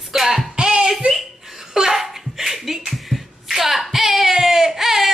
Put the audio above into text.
Squad A C Y D Squad A.